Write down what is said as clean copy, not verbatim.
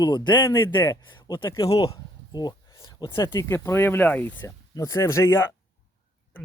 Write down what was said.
Де-не-де. Отакого, о, оце тільки проявляється. Ну це вже я.